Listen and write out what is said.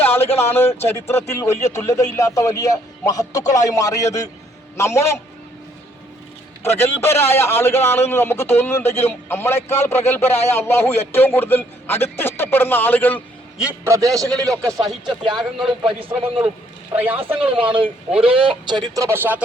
ആളുകളാണ് ചരിത്രത്തിൽ വലിയ തുല്യതയില്ലാത്ത വലിയ മഹത്തുക്കളായി മാറിയത്. നമ്മളും പ്രഗത്ഭരായ ആളുകളാണെന്ന് നമുക്ക് തോന്നുന്നുണ്ടെങ്കിലും നമ്മളെക്കാൾ പ്രഗത്ഭരായ അള്ളാഹു ഏറ്റവും കൂടുതൽ അടുത്തിഷ്ടപ്പെടുന്ന ആളുകൾ ഈ പ്രദേശങ്ങളിലൊക്കെ സഹിച്ച ത്യാഗങ്ങളും പരിശ്രമങ്ങളും പ്രയാസങ്ങളുമാണ് ഓരോ ചരിത്ര പശ്ചാത്തല.